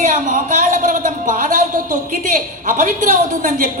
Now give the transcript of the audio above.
ఆ మోకాళ్ళ పర్వతం పాదాలతో తొక్కితే అపవిత్రం అవుతుందని చెప్పి.